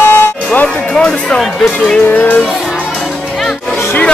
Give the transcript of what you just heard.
Love the Cornerstone, bitches. She